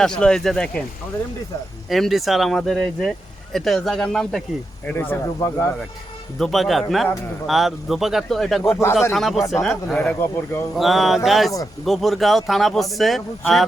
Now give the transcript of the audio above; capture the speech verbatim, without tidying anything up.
আসলো এই যে দেখেন MD sir আমাদের। এই যে এটা জায়গার নামটা কি? এটা হচ্ছে ধোপাঘাট। ধোপাঘাট না? আর ধোপাঘাট তো এটা গফরগাঁও থানা পড়ছে না? এটা গফরগাঁও। গাইস, গফরগাঁও থানা পড়ছে। আর।